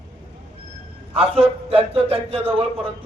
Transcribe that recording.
असो त्यांचं त्यांच्याजवळ, परंतु.